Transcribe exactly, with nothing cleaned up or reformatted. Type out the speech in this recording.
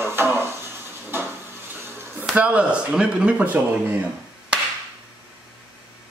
Fellas, let me let me put your little yam.